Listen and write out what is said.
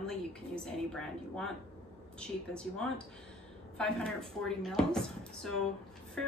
You can use any brand you want, cheap as you want. 540 mils, so.